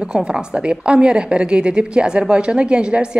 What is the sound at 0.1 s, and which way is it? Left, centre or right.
A woman's voice, centre.